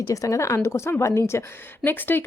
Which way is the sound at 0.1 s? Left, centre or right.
Left.